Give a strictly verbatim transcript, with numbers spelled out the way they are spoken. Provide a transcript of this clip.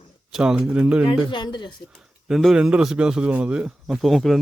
ചാള രണ്ടും രണ്ട് രണ്ട് രണ്ട് റെസിപ്പി. രണ്ടും രണ്ട് റെസിപ്പിയാണ് ശ്രുതി പറഞ്ഞത്. അപ്പോൾ നമുക്ക് രണ്ട്.